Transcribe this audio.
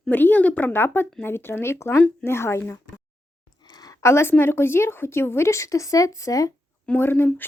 Мріяли про напад на вітряний клан негайно. Але Смерекозір хотів вирішити все це мирним.